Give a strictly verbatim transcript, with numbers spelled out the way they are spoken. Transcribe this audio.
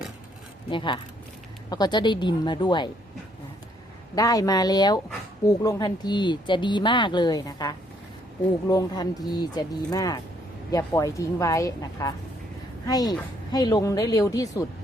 เนี่ยค่ะ เราก็จะได้ดินมาด้วย นะ ได้มาแล้วปลูกลงทันทีจะดีมากเลยนะคะ ปลูกลงทันทีจะดีมาก อย่าปล่อยทิ้งไว้นะคะ ให้ให้ลงได้เร็วที่สุด